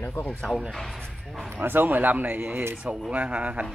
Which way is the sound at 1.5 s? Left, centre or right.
Right.